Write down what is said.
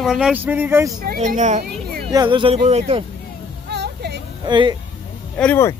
Well, nice meeting you guys. And yeah, there's Eddie Boy right there. Oh, okay. Hey, Eddie Boy.